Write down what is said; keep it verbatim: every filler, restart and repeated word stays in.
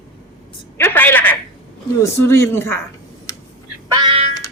อยู่ไสล่ะหั่น อยู่สุรินทร์ค่ะ ป้า